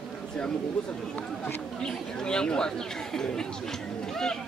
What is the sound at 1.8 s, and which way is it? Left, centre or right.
Speech, centre.